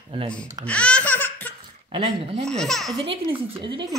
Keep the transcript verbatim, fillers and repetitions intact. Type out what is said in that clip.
الان الان الان الان از لیک نسیت از لیک.